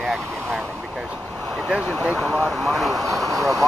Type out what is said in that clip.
Actually hire them, because it doesn't take a lot of money for a